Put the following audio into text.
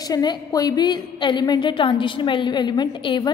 है, कोई भी एलिमेंट है transition element A1।